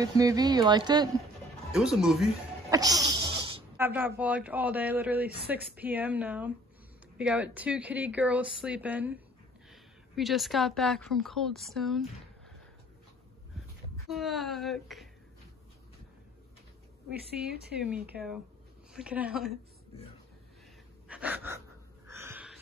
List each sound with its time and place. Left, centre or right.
0.0 s speech: centre
1.7 s music: centre
4.2 s speech: centre
14.0 s speech: centre
17.1 s a woman's voice: right
17.7 s speech: centre
21.1 s a sound: centre
22.1 s gasp: centre